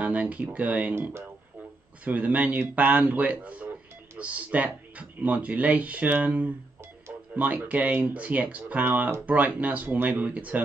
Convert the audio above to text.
And then keep going through the menu, bandwidth, step modulation, mic gain, TX power, brightness. Well, maybe we could turn